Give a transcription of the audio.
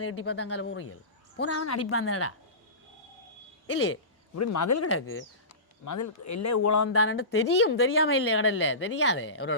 எட்டி பார்த்தா அங்கால போறீங்க, போனால் அவன் அடிப்பான் தானடா இல்லையே. இப்படி மதில் கிடக்கு, மதில் இல்லை உலகம் தானு தெரியும், தெரியாமல் இல்லை கடல்ல தெரியாதே ஒரு.